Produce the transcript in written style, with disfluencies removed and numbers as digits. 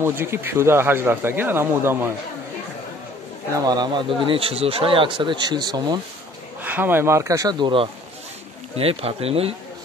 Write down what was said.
Ҳоҷи ки пиёда ҳаҷ рафтаги, анамо одама. Ина марҳамат, бибинед чизоша, 140 сомон, ҳамаи маркаша дора. Яй паплинои.